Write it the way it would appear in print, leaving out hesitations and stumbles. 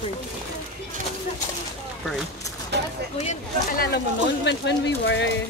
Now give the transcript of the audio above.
Free. Kuya, alala mo noon, when we were